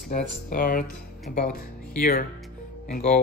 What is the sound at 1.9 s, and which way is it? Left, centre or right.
Speech, left.